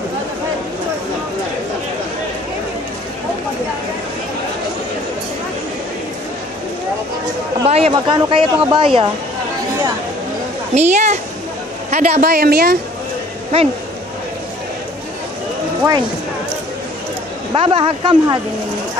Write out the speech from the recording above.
Abaya, magkano kaya itong abaya? Mia. Hada abaya, Mia? وين؟ وين؟ بابا، كم هذه؟